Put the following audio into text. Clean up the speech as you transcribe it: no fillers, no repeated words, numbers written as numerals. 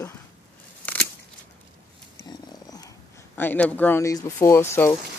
And I ain't never grown these before, so